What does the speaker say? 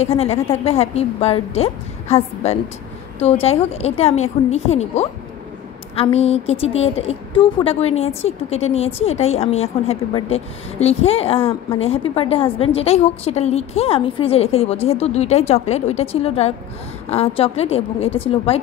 এখানে লেখা থাকবে happy birthday husband. তো যাই হোক, এটা আমি এখন লিখে নিব। আমি কেচি দিয়ে এটা একটু ফুটা করে নিয়েছি, একটু কেটে নিয়েছি। এটাই আমি এখন হ্যাপি বার্থডে লিখে, মানে happy birthday husband যেটাই হোক সেটা লিখে আমি ফ্রিজে রেখে দিব। যেহেতু দুইটাই চকলেট, ওইটা ছিল ডার্ক চকলেট এবং এটা ছিল হোয়াইট।